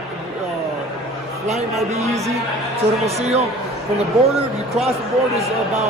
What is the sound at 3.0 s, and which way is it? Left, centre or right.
Speech, centre.